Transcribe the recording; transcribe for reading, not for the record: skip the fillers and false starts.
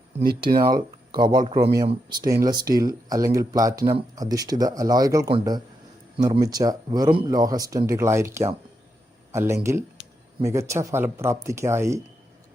Nitinol, cobalt chromium, stainless steel അല്ലെങ്കിൽ platinum അധിഷ്ഠിത അലോയ്കൾ കൊണ്ട് നിർമ്മിച്ച വെറും ലോഹ സ്റ്റെന്റുകളായിരിക്കാം. അല്ലെങ്കിൽ മികച്ച ഫലപ്രാപ്തിക്കായി.